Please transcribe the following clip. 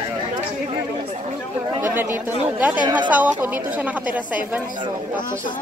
Ganda dito, no? Dati ang asawa ko dito siya nakatira sa Evanston. Tapos